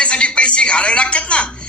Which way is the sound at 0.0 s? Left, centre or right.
Left.